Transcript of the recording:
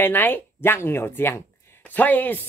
泥也毋曉靚。所以